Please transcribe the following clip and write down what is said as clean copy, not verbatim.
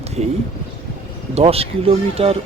মধ্যেই 10 কিলোমিটার।